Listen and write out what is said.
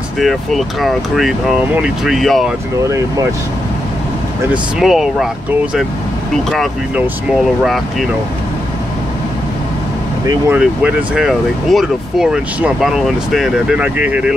There full of concrete, only 3 yards, you know, it ain't much. And it's small rock, goes and do concrete, no smaller rock, you know. And they wanted it wet as hell. They ordered a 4-inch slump. I don't understand that. Then I get here, they